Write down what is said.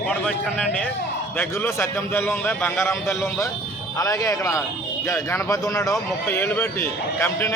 Bus stand అండి. దగ్గరలో సత్యం తల్లి ఉంది, బంగారమ్మ తల్లి ఉంది. అలాగే ఇక్కడ గణపతి ఉన్నాడు. 30 ఏళ్ళు పెట్టి కమిటీని.